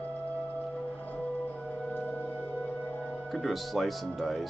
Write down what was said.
Could do a slice and dice.